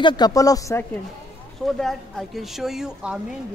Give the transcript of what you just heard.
A couple of seconds so that I can show you our main.